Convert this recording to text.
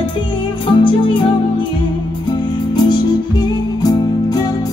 地方就永远。你说别。